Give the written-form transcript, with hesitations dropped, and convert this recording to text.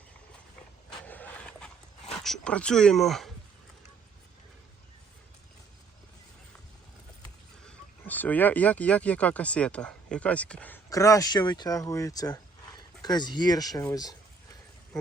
Так що працюємо. Все, яка касета? Якась краще витягується, якась гірше. Ось.